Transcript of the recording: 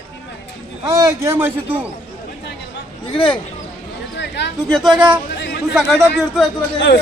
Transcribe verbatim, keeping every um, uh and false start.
हाय, घे म्हशी तू इकडे. तू घेतोय का? तू सकाळचा फिरतोय, तुला.